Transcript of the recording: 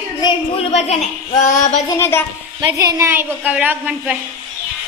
ಮೂಲು ಭಜನೆ ಭಜನೆದ ಭಜನೆ ಬೊಕ್ಕ ವ್ಲಾಗ್ ಮನ್ಪೆ.